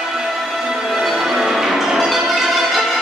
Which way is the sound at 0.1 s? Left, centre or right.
Centre.